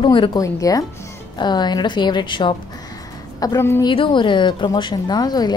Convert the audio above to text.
இருக்கும் இங்கே, என்னோடய ஃபேவரட் ஷாப். அப்புறம் இதுவும் ஒரு ப்ரொமோஷன் தான். ஸோ இதில்.